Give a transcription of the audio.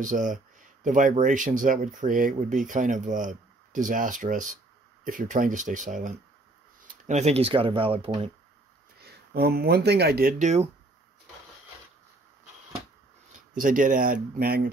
The vibrations that would create would be kind of disastrous if you're trying to stay silent. And I think he's got a valid point. One thing I did do is I did add magnets.